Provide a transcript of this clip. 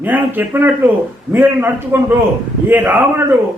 నేను చెప్పినట్లు మీరు నడుచుకుంటూ ఈ రావణుడు.